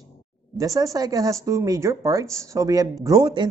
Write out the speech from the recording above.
The cell cycle has two major parts. So we have growth and